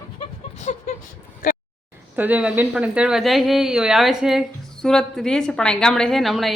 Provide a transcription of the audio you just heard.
તો જો એમાં બેનપણી તેડવા જાય છે, એ આવે છે, સુરત રહે છે પણ અહીં ગામડે છે ને હમણાં.